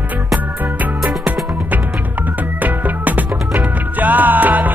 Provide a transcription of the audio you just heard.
(no speech)